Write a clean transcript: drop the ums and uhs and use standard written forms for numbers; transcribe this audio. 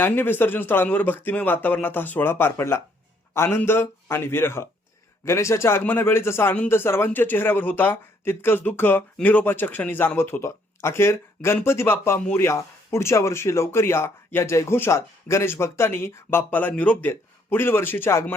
अन्य विसर्जन स्थळांवर भक्तिमय वातावरणात हा सोहळा पार पडला. आनंद आणि विरह. गणेशाच्या आगमनावेळी जसा आनंद सर्वांच्या चेहऱ्यावर होता, तितकंच दुःख निरोपाच्या क्षणी जाणवत होतं. अखेर गणपती बाप्पा मोरया, पुढच्या वर्षी लवकर या, या जयघोषात गणेश भक्तांनी बाप्पाला निरोप देत पुढील वर्षीच्या आगमन.